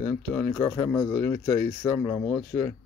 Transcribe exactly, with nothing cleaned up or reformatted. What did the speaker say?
הם טוענים, ככה הם מזהירים את האסלאם למרות ש...